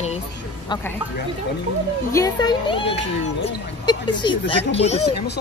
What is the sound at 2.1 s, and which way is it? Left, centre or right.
Speech, centre.